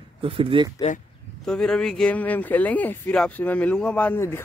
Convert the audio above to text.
तो फिर देखते हैं। तो फिर अभी गेम वेम खेलेंगे, फिर आपसे मैं मिलूंगा बाद में। दिखा।